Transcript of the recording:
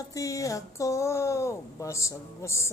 Ako, basag-basag.